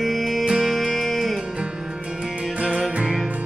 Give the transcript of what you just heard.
Of you.